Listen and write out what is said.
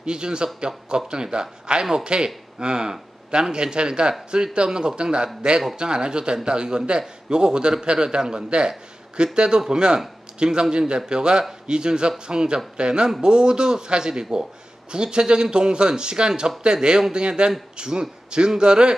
이준석 걱정이다. I'm okay. 나는 괜찮으니까 쓸데없는 걱정, 내 걱정 안 해줘도 된다. 이건데 요거 그대로 패러디한 건데 그때도 보면 김성진 대표가 이준석 성접대는 모두 사실이고 구체적인 동선, 시간, 접대 내용 등에 대한 증거를.